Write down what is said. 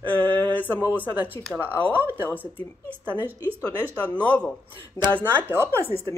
Sam ovo sada čitala, a ovdje osjetim isto nešto novo. Da znate, opasni ste mi.